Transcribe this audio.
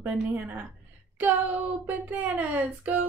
Banana. Go bananas! Go.